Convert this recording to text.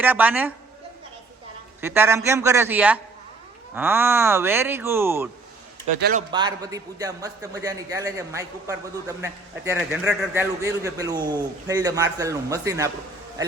બાને સીતારામ કેમ કરે છે યા? હા, વેરી ગુડ. તો ચલો, બાર બધી પૂજા મસ્ત મજાની ચાલે છે. માઇક ઉપર બધું તમને અત્યારે જનરેટર ચાલુ કર્યું છે, પેલું ફિલ્ડ માર્શલનું મશીન આપણું. એટલે.